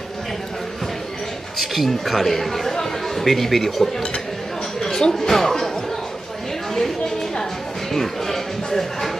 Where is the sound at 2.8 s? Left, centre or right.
Centre.